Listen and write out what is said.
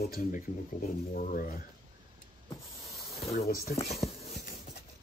Make him look a little more realistic.